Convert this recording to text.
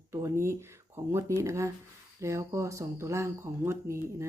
ตัวนี้ของงวดนี้นะคะ แล้วก็2ตัวล่างของงวดนี้นะ